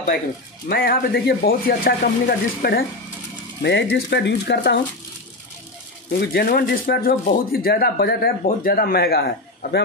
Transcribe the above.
Bike में। मैं यहाँ पे देखिए बहुत ही अच्छा कंपनी का डिस्क पैड है, मैं यही disc pad use करता हूँ क्योंकि genuine disc pad जो है बहुत ही ज़्यादा बजट है, बहुत ज़्यादा महंगा है। अब यहाँ।